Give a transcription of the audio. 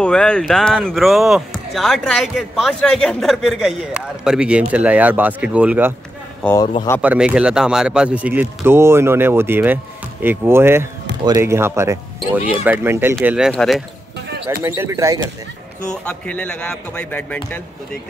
Well done bro. 4 try के 5 try के अंदर फिर गई है यार। पर भी गेम चल रहा है यार बास्केटबॉल का, और वहाँ पर मैं खेल रहा था। हमारे पास बेसिकली 2 इन्होंने वो दिए हुए, एक वो है और एक यहाँ पर है। और ये बैडमिंटन खेल रहे हैं सारे, बैडमिंटन भी ट्राई करते हैं। तो अब खेलने लगा है आपका भाई बैडमिंटन, तो देखते।